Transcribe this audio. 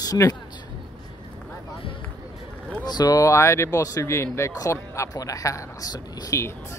Snyggt! Så nej, det är bara att suga in det. Kolla på det här alltså, det är helt.